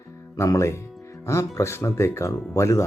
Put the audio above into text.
നമ്മളെ ആ പ്രശ്നത്തേക്കാൾ വലുതാ.